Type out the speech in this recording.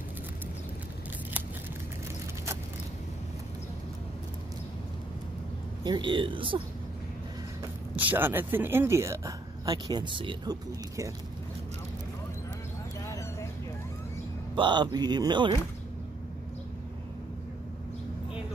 Here is Jonathan India. I can't see it. Hopefully you can. Bobby Miller.